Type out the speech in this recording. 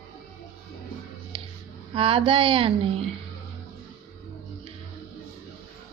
ఆదాయాన్ని.